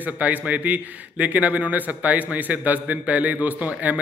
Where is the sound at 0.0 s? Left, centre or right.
Right.